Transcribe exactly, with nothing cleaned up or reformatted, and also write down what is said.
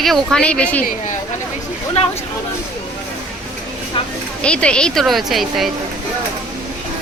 ওখানেই বেশি। এই তো, এই তো রয়েছে, এই তো, এই তো।